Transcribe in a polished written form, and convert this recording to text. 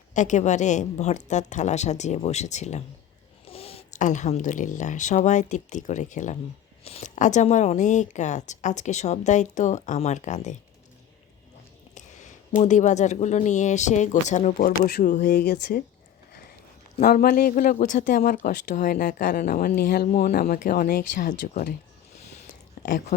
একেবারে ভর্তার থালা সাজিয়ে বসেছিলাম। আলহামদুলিল্লাহ, সবাই তৃপ্তি করে খেলাম। আজ আমার অনেক কাজ, আজকে সব দায়িত্ব আমার কাঁধে। মুদি বাজারগুলো নিয়ে এসে গোছানো পর্ব শুরু হয়ে গেছে। নর্মালি এগুলো গোছাতে আমার কষ্ট হয় না, কারণ আমার নেহাল মন আমাকে অনেক সাহায্য করে। এখন।